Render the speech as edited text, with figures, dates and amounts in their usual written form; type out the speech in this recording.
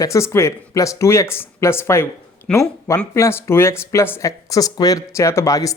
X square plus 2x plus 5ను 1 plus 2x plus x square చేత భాగిస్తే.